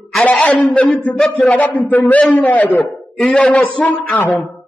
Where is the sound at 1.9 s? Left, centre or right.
Left.